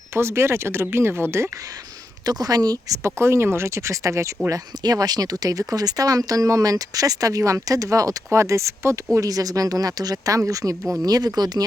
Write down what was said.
Pozbierać odrobiny wody, to kochani, spokojnie możecie przestawiać ule. Ja właśnie tutaj wykorzystałam ten moment, przestawiłam te dwa odkłady spod uli ze względu na to, że tam już mi było niewygodnie.